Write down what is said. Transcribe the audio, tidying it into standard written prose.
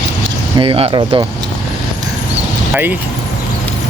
Ngayong araw to. Ay.